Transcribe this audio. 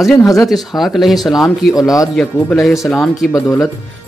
हज़रत इसहाक़ अलैहिस्सलाम की औलाद याकूब अलैहिस्सलाम की बदौलत।